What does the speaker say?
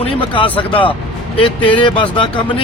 نہیں مکا سکدا، ایہہ تیرے بس دا کم نہیں۔